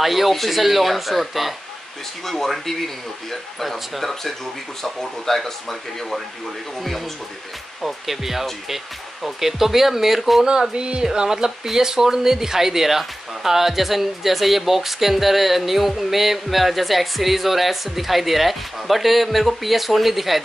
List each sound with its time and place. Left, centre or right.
0.0 s speech: centre
7.8 s speech: centre
10.4 s speech: centre
11.1 s speech: centre